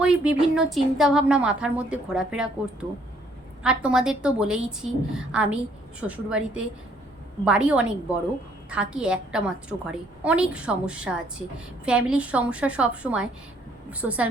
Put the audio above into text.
ওই বিভিন্ন চিন্তাভাবনা মাথার মধ্যে ঘোরাফেরা করতো। আর তোমাদের তো বলেইছি, আমি শ্বশুরবাড়িতে, বাড়ি অনেক বড়, থাকি একটা মাত্র ঘরে, অনেক সমস্যা আছে, ফ্যামিলির সমস্যা সব সময় সোশ্যাল।